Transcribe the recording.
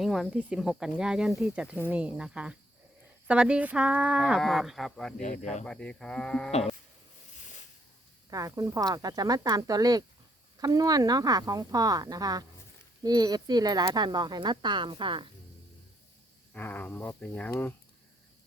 ในวันที่ 16 กันยายนที่จะถึงนี้นะคะ สวัสดีค่ะ พ่อ ครับครับสวัสดีครับสวัสดีครับ ค่ะ คุณพ่อก็จะมาตามตัวเลขคำนวณเนาะค่ะ ของพ่อนะคะ มี FC หลาย ๆ ท่านบอกให้มาตามค่ะ บ่เป็นหยัง